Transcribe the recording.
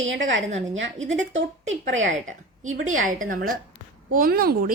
ചെയ്യേണ്ട കാര്യം എന്ന് പറഞ്ഞു കഴിഞ്ഞാൽ ഇതിന്റെ തൊട്ടിപ്പുറയായിട്ട് ഇവിടെയായിട്ട് നമ്മൾ ഒന്നും കൂടി.